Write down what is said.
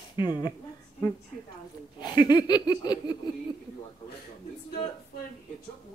Let's do 2,000. It's not funny. It took.